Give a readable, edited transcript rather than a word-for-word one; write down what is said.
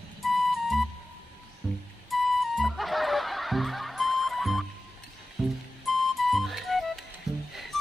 (no speech)